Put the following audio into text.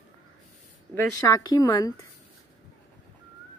Vaishakhi month.